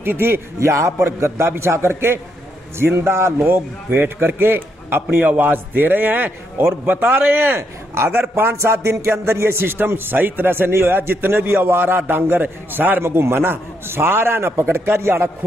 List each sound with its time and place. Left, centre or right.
0.0 s a man's voice: right
0.6 s a man's voice: right
1.0 s a man's voice: right
13.0 s a man's voice: right